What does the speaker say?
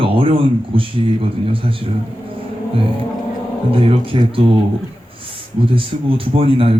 어려운 곳이거든요, 사실은. 네. 근데 이렇게 또 무대 쓰고 두 번이나.